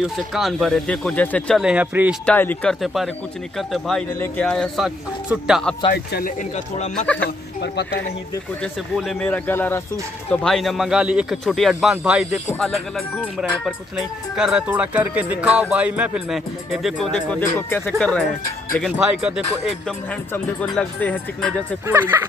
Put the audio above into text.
उसे कान भरे। देखो जैसे चले हैं फ्री स्टाइल करते पर कुछ नहीं करते। भाई ने लेके आया साथ सुट्टा, अब साइड चले इनका थोड़ा मत्था, पर पता नहीं देखो जैसे बोले मेरा गला रसू, तो भाई ने मंगा ली एक छोटी एडवांस। भाई देखो अलग अलग घूम रहे हैं पर कुछ नहीं कर रहे, थोड़ा करके दिखाओ भाई महफिल में। ये देखो देखो देखो कैसे कर रहे हैं, लेकिन भाई का देखो एकदम हैंडसम देखो लगते हैं चिकने जैसे कोई नहीं।